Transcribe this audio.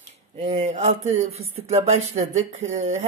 6 fıstıkla başladık.